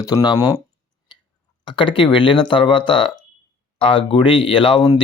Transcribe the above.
వెళ్తున్నాము. అక్కడికి వెళ్ళిన తర్వాత ఆ గుడి ఎలా ఉంది.